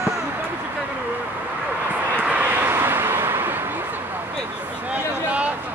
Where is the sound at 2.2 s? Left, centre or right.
Centre.